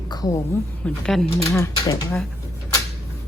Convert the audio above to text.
ของเหมือนกันนะคะแต่ว่า